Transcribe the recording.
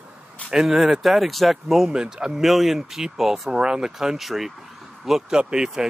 And then at that exact moment, a million people from around the country looked up AFAN.